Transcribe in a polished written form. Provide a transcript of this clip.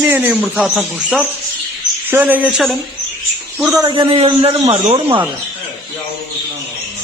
Yeni yumurta atan kuşlar. Şöyle geçelim. Burada da gene yerlilerim var, doğru mu abi? Evet, yavrulu falan var.